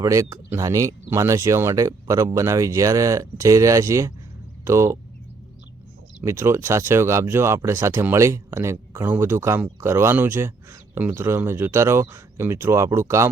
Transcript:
આપણે એક નાની માનવ સેવા માટે પરબ બનાવી જ્યારે જઈ રહ્યા છીએ. તો મિત્રો, સાથ સહયોગ આપજો. આપણે સાથે મળી અને ઘણું બધું કામ કરવાનું છે. તો મિત્રો, તમે જોતા રહો કે મિત્રો, આપણું કામ.